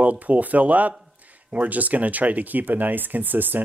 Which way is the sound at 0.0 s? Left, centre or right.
Right.